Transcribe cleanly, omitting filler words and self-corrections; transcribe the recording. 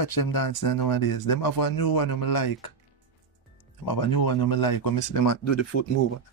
Watch dem dancing nowadays. Dem have a new one weh mi like. Dem have a new one weh mi like. When mi see dem a do the foot move.